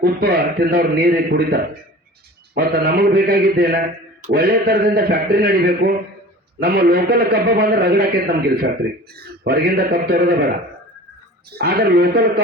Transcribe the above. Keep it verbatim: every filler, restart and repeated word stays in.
ಉಪ್ಪ ತಿಂದವ್ರು ನೀರು ಕುಡಿತಾರ. ಮತ್ತ ನಮಗ್ ಬೇಕಾಗಿದ್ದೇನ? ಒಳ್ಳೆ ತರದಿಂದ ಫ್ಯಾಕ್ಟ್ರಿ ನಡಿಬೇಕು. ನಮ್ಮ ಲೋಕಲ್ ಕಬ್ಬ ಬಂದ್ರೆ ರಗಡಾಕೈತೆ ನಮ್ಗೆ ಇಲ್ಲಿ ಫ್ಯಾಕ್ಟ್ರಿ. ಹೊರಗಿಂದ ಕಬ್ಬು ತರೋದ ಬೇಡ. ಆದ್ರೆ ಲೋಕಲ್.